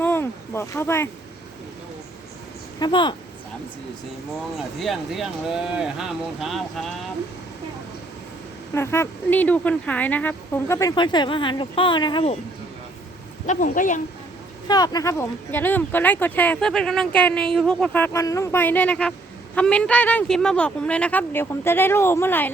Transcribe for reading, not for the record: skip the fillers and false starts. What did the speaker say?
ง บอกเข้าไป ครับพ่อ 3 4 4 โมงอ่ะเที่ยงเที่ยงเลย5 โมงเช้าครับ นะครับ นี่ดูคนขายนะครับ ผมก็เป็นคนเสิร์ฟอาหารกับพ่อนะครับผม แล้วผมก็ยังชอบนะครับผม อย่าลืมกดไลค์กดแชร์เพื่อเป็นกำลังใจใน YouTube ประภากรต้องไปด้วยนะครับ คอมเมนต์ใต้ล่างคลิปมาบอกผมเลยนะครับ เดี๋ยวผมจะได้โล่เมื่อไหร่